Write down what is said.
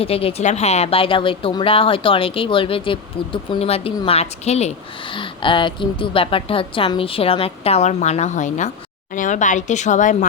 খেতে গেছিলাম। হ্যাঁ, by the way, তোমরা হয়তো অনেকেই বলবে যে বুদ্ধ পূর্ণিমার দিন মাছ খেলে, কিন্তু ব্যাপারটা হচ্ছে আমি সেরকম একটা আমার মানা হয় না, মানে আমার বাড়িতে সবাই।